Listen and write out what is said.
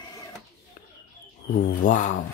Wow.